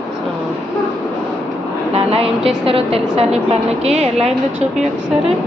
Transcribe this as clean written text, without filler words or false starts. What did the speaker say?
So నాన్న ఏం చేస్తారో తెలుసా నీ పన్నుకి? ఎలా అయిందో చూపి ఒకసారి.